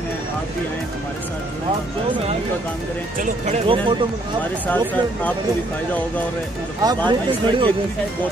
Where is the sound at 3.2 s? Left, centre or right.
Right.